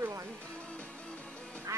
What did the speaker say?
Everyone.